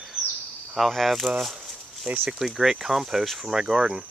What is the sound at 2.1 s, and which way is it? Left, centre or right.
Speech, right.